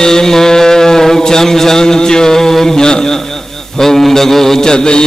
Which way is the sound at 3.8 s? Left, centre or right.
Centre.